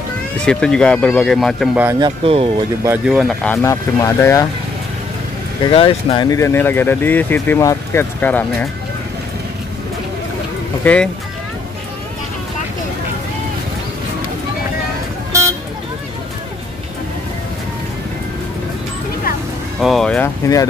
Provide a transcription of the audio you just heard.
Di situ juga berbagai macam banyak tuh baju-baju anak-anak semua ada ya. Oke guys, nah ini dia nih lagi ada di City Market sekarang ya. Oke. Oh ya, ini ada.